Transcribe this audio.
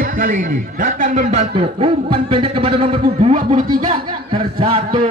Kali ini datang membantu, umpan pendek kepada nomor 23, terjatuh.